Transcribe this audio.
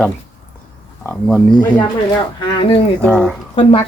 กัน งวดนี้ มาย้ำให้แล้ว 51 นี่ตัวเพิ่นมัก